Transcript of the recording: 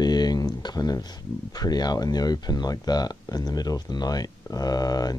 Being kind of pretty out in the open like that in the middle of the night, in